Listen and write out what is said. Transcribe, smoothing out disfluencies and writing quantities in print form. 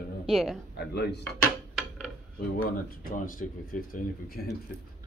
Yeah. At least. We wanted to try and stick with 15 if we can.